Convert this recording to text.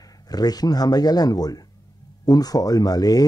Rechen ham mer ja lern woll. Un vor allem allee.